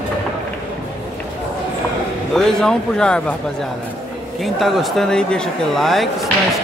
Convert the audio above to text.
2-1 pro Jarba, rapaziada. Quem tá gostando aí, deixa aquele like. Se não é